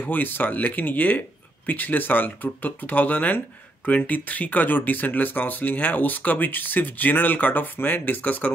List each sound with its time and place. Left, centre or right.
0.0 s speech: left